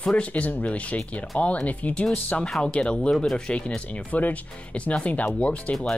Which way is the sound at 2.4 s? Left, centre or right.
Centre.